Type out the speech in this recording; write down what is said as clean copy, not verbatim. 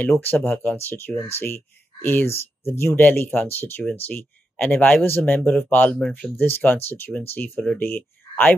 Lok Sabha constituency is the New Delhi constituency. And if I was a member of parliament from this constituency for a day, I